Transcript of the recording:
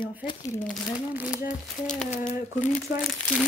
Et en fait, ils l'ont vraiment déjà fait comme une toile finie.